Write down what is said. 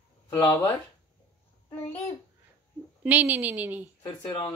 Flower. नहीं, नहीं, नहीं, नहीं, नहीं। फिर से रॉन्ग।